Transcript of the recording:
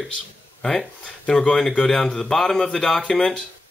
Right? Then we're going to go down to the bottom of the document.